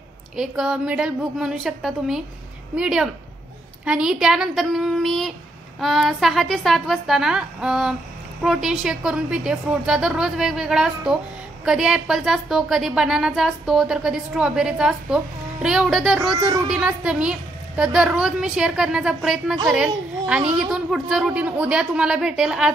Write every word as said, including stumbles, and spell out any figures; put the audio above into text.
एक मिडल भूक म्हणू शकता तुम्ही, मीडियम. आणि त्यानंतर मग मी सहा ते सात वाजता ना प्रोटीन शेक करून पिते. फ्रूटचा दररोज वेगवेगळा असतो, कधी ॲपलचा असतो, कधी बनानाचा असतो, तर कधी स्ट्रॉबेरीचा असतो. तर एवढं दररोजचं रुटीन असतं. मी तर दररोज मी शेअर करण्याचा प्रयत्न करेल आणि इथून पुढचं रुटीन उद्या तुम्हाला भेटेल. आज.